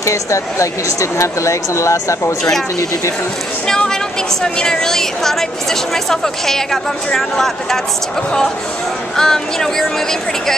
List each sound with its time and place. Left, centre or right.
0.0 s speech: left
3.6 s a woman's voice: centre
9.1 s a woman's voice: centre